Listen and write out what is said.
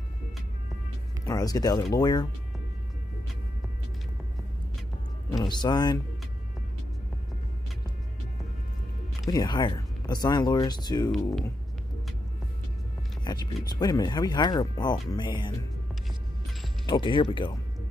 All right, let's get that other lawyer. I'm gonna assign. We need to hire. Assign lawyers to attributes. Wait a minute, how we hire? Oh man. Okay, here we go.